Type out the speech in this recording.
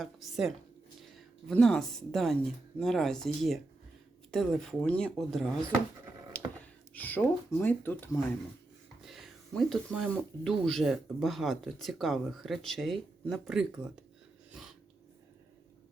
Так, все. В нас дані наразі є в телефоні одразу. Що ми тут маємо? Ми тут маємо дуже багато цікавих речей. Наприклад,